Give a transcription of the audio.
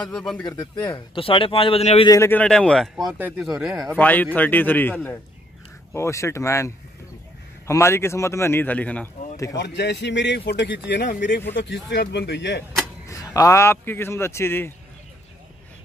बजे बंद कर देते हैं। तो 5:30 बजने, अभी देख ले कितना टाइम हुआ है। 5:33 हो रहे हैं। 5:33। Oh shit man, हमारी किस्मत में नहीं था लिखना। और जैसी मेरी एक फोटो खींची है ना, मेरी एक फोटो खींचते साथ बंद हुई है। आपकी किस्मत अच्छी थी।